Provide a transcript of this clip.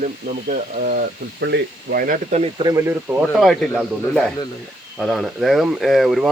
നമുക്ക് പുൽപ്പള്ളി വയനാട്ടിൽ തന്നെ ഇത്രയും വലിയൊരു തോട്ടമായിട്ടില്ല എന്ന് തോന്നുന്നു അല്ലേ? അതാണ് അദ്ദേഹം ഒരുപാട്.